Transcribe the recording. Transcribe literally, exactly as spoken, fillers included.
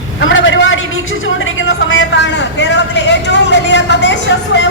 നമ്മുടെ പരിപാടി വീക്ഷിച്ചുകൊണ്ടിരിക്കുന്ന സമയത്താണ് കേരളത്തിലെ ഏറ്റവും വലിയ തദ്ദേശ സ്വയം.